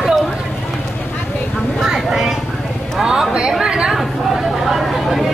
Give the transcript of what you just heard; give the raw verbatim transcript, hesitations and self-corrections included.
Không ai tệ. Ờ, mẹ má đó.